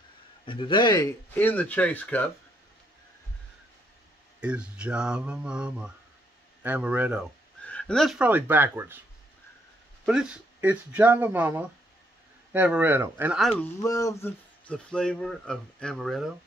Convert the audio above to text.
And today, in the Chase Cup, is Java Momma Amaretto. And that's probably backwards. But it's Java Momma Amaretto. And I love the flavor of amaretto.